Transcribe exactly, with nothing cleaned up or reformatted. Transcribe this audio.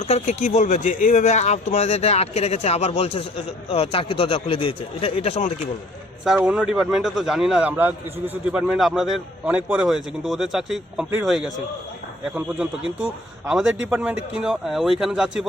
সরকারকে কি বলবে যে এইভাবে আ- তোমাদের এটা আটকে রেখেছে, আবার বলছে আহ, চাকরি দরজা খুলে দিয়েছে, এটা এটা সম্বন্ধে কি বলবে? স্যার, অন্য ডিপার্টমেন্টে তো জানি না, আমরা কিছু কিছু ডিপার্টমেন্ট আপনাদের অনেক পরে হয়েছে, কিন্তু ওদের চাকরি কমপ্লিট হয়ে গেছে এখন পর্যন্ত। কিন্তু আমাদের ডিপার্টমেন্টে কিনো ওইখানে যাচ্ছি।